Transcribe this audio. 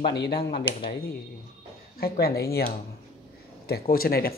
Bạn ấy đang làm việc ở đấy thì khách quen đấy nhiều. Kẻ cô trên này đẹp.